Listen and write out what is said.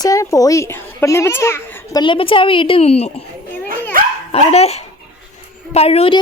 പോയി. പള്ളിപ്പച്ച ആ വീട്ടിൽ നിന്നു. അവിടെ പഴൂര്.